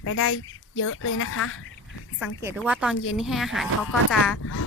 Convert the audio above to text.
ไปได้เยอะเลยนะคะ สังเกตดูว่าตอนเย็นนี่ให้อาหารเขาก็จะ